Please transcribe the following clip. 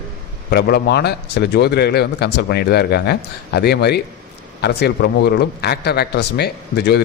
பிரபலமான சில ஜோதிடர்களே வந்து கன்சல்ட் பண்ணிட்டு தான் இருக்காங்க. அதே மாதிரி அரசியல் பிரமுகர்களும் ஆக்டர் ஆக்ட்ரஸுமே இந்த ஜோதிட.